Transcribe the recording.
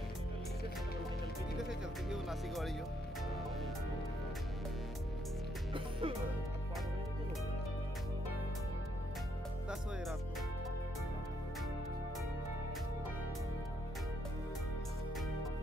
इधर से चलती थी वो नासिक वाली जो। 10 बजे रात को।